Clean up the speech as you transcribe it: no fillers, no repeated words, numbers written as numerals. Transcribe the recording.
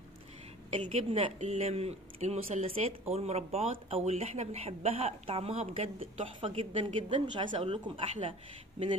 الجبنة المثلثات أو المربعات أو اللي إحنا بنحبها، طعمها بجد تحفة جدا جدا، مش عايزه أقول لكم أحلى من.